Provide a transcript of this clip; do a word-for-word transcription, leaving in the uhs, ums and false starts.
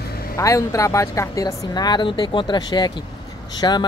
Ah, eu não trabalho de carteira assinada, não tem contra-cheque. Chama.